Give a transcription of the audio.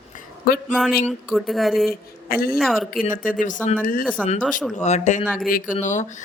Good morning കൂട്ടുകാരെ, എല്ലാവർക്കും ഇന്നത്തെ ദിവസം നല്ല സന്തോഷമുള്ളതാകട്ടെ എന്ന് ആഗ്രഹിക്കുന്നു.